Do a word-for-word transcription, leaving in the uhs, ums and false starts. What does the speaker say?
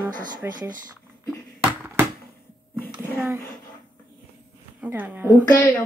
Suspicious. Should I? I don't know. Okay.